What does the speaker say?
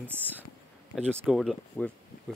I just go with